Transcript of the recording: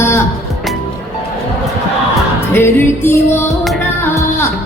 배를 띄워라.